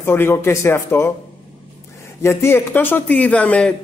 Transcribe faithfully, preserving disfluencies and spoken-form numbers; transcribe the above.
Λίγο και σε αυτό, γιατί εκτός ότι είδαμε.